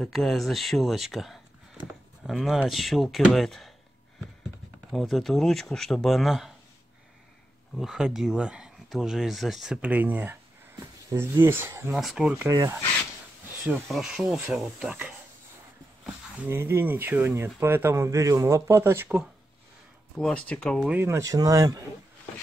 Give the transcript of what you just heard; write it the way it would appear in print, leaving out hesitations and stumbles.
Такая защелочка. Она отщелкивает вот эту ручку, чтобы она выходила тоже из зацепления. Здесь, насколько я все прошелся вот так, нигде ничего нет. Поэтому берем лопаточку пластиковую и начинаем.